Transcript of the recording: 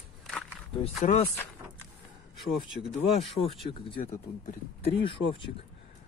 То есть раз шовчик, два шовчик, где-то тут будет три шовчик.